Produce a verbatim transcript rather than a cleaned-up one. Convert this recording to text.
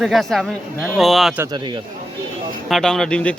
গেছে আমি। ও আচ্ছা আচ্ছা, ঠিক আছে। হাট আমরা ডিম দেখতে।